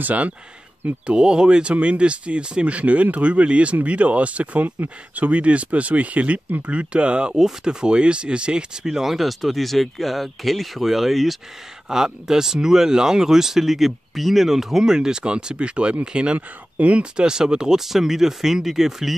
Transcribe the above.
Sind. Und da habe ich zumindest jetzt im schnellen Drüberlesen wieder herausgefunden, so wie das bei solchen Lippenblüter oft der Fall ist. Ihr seht, wie lang das da diese Kelchröhre ist, dass nur langrüsselige Bienen und Hummeln das Ganze bestäuben können und dass aber trotzdem wieder findige Fliegen